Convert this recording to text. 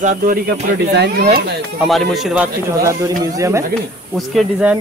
हज़ारदुआरी का पूरा डिज़ाइन जो है हमारे मुर्शिदाबाद की जो हज़ारदुआरी म्यूजियम है उसके डिज़ाइन।